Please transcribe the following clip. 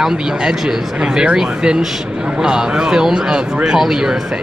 The edges, a very thin film of polyurethane.